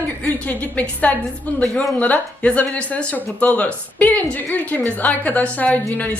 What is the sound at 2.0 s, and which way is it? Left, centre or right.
A woman's voice, left.